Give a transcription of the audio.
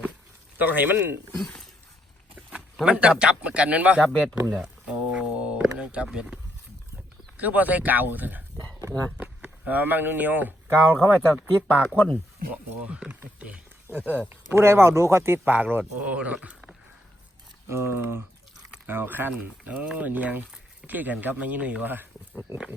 ต้องให้มัน มันจับเหมือนกันแม่นบ่ จับเบ็ดพุ่นแหละ โอ้ มันต้องจับเบ็ด คือบ่ใส่กาวซั่นน่ะ นะ เออ มั่งเหนียว กาวเขาไว้แต่ติดปากคน โอ้โห ผู้ใดเว้าดูเขาติดปากโลด โอ้เนาะ เออ เอาขั้น เออ เนียง คือกันกับแม่ยี่หนุ่ยวะ